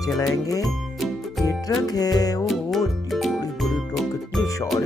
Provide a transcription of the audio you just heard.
चलाएंगे। ये ट्रक है, ओहो इतनी बड़ी बड़ी ट्रक, कितने सारे।